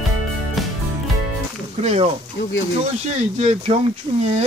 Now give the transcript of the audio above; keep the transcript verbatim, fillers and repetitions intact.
그래요. 여기 여기. 그것이 이제 병충해.